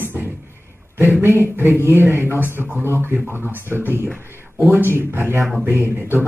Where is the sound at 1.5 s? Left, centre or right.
Right.